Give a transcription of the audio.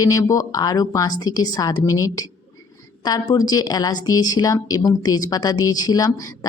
নেব আরও 5 থেকে 7 মিনিট। তারপর যে এলাচ দিয়েছিলাম এবং তেজপাতা দিয়েছিলাম।